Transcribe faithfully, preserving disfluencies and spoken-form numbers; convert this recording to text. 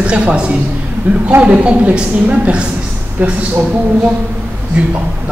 Très facile. Quand les complexes immuns persistent, persistent au cours du temps.